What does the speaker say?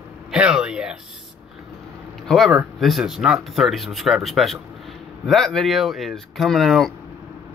Hell yes! However, this is not the 30 subscriber special. That video is coming out.